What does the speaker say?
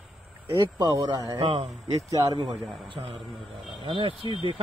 एक पाव हो रहा है, हाँ। ये चार में हो जा रहा है। चार में हो जा रहा है। यानी अच्छी देखा।